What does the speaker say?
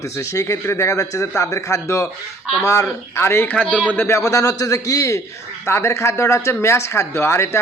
সেই ক্ষেত্রে দেখা যাচ্ছে যে তাদের খাদ্য তোমার আর এই খাদ্যের মধ্যে ব্যবধান হচ্ছে যে কি, তাদের খাদ্যটা হচ্ছে ম্যাশ খাদ্য, আর এটা।